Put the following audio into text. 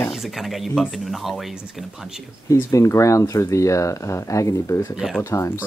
He's the kind of guy you bump into in the hallways and he's going to punch you. He's been ground through the agony booth a couple of times.